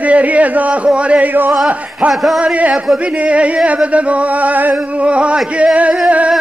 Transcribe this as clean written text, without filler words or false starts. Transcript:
Zêriyê Zaxorê yo hetanê ku bînê بدم.